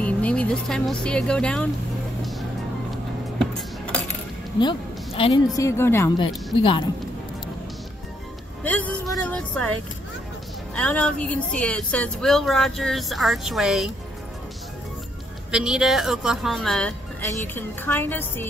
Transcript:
Maybe this time we'll see it go down. Nope, I didn't see it go down, but we got him. This is what it looks like. I don't know if you can see it. It says Will Rogers Archway, Vinita, Oklahoma, and you can kind of see.